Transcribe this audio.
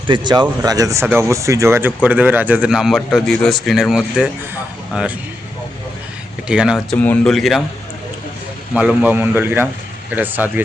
চাও রাজাদের সাথে অবশ্যই যোগাযোগ করে দেবে, রাজাদের নাম্বারটাও দিয়ে দেবো স্ক্রিনের মধ্যে। আর ঠিকানা হচ্ছে মণ্ডলগ্রাম, মালম্বা মণ্ডলগ্রাম, এটা সাতগাছি।